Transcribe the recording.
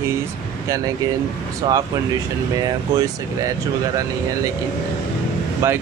ही कहने के साफ कंडीशन में है, कोई स्क्रैच वगैरह नहीं है, लेकिन बाइक।